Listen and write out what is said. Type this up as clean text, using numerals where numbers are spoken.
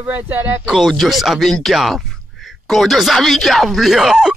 Cow just have him calf. Cow just have him calf, yo.